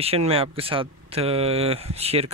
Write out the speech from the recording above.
मैं आपके साथ शेयर।